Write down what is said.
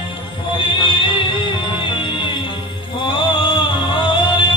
Hari.